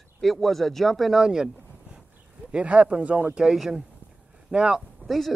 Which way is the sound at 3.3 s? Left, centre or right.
Centre.